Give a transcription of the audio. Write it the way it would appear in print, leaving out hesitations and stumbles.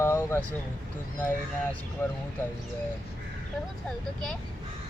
આવું કશું ભૂતતું જ નહીં ના શીખવાર હું થયું છે. પણ શું થયું તો કે?